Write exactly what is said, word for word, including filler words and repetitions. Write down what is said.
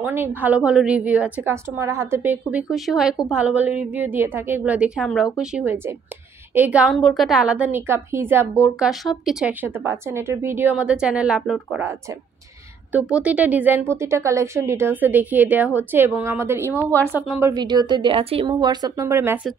অনেক ভালো ভালো রিভিউ আছে, কাস্টমাররা হাতে পেয়ে খুবই খুশি হয়, খুব ভালো ভালো রিভিউ দিয়ে থাকে, এগুলো দেখে আমরাও খুশি হয়ে যাই। এই গাউন বোরকাটা আলাদা নিকাব, হিজাব, বোরকা সব কিছু একসাথে পাচ্ছেন। এটার ভিডিও আমাদের চ্যানেলে আপলোড করা আছে। তো প্রতিটা ডিজাইন, প্রতিটা কালেকশন ডিটেলসে দেখিয়ে দেওয়া হচ্ছে এবং আমাদের ইমো হোয়াটসঅ্যাপ নম্বর ভিডিওতে দেওয়া আছে, ইমো হোয়াটসঅ্যাপ নম্বরে মেসেজ।